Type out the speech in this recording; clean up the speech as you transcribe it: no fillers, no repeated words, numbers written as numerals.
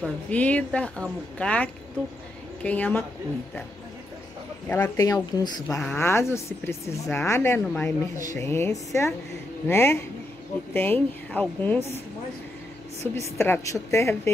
Vida, amo cacto, quem ama cuida. Ela tem alguns vasos, se precisar, né? Numa emergência, né? E tem alguns substratos. Deixa eu até ver.